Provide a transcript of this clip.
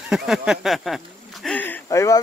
Ahí va.